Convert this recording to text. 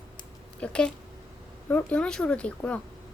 이렇게 이런 식으로 돼 있고요.